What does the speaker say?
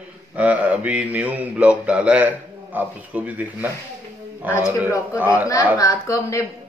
अभी new blog डाला है, आप उसको भी देखना। आज के ब्लॉग को देखना। रात को हमने।